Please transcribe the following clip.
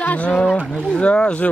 Ну, заживо.